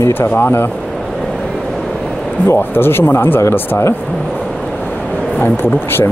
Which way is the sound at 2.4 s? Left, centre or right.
Left.